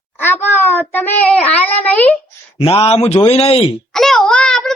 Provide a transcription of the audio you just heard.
આપ તમે આયેલા નહીં? ના, હું જોઈ નહીં. અલે ઓ, આપણે.